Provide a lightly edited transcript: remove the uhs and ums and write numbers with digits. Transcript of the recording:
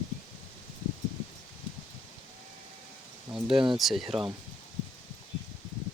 11 грам.